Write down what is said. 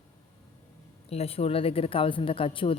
ఇలా షోల్డర్ దగ్గర కావాల్సినంత ఖర్చు.